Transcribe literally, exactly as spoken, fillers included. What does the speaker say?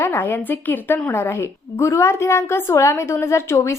यांचे कीर्तन होणार आहे. गुरुवार दिनांक सोळा मे दोन हजार चोवीस.